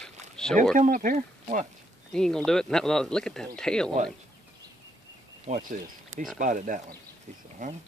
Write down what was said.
Sure. He'll come up here. Watch. He ain't going to do it. Not without, look at that tail on him. Watch this. He spotted that one. He said, huh?